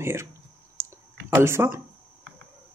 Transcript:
Here alpha.